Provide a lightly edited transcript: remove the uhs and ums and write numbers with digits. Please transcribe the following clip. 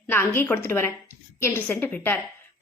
நான் அங்கேயே கொடுத்துட்டு வரேன் என்று சென்று விட்டார்.